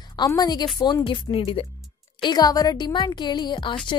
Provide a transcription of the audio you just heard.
ಅಮ್ಮನಿಗೆ phone gift ನೀಡಿದೆ. ಈಗ ಅವರ ಡಿಮ್ಯಾಂಡ್ ಕೇಳಿ ಆಶ್ಚರ್ಯ.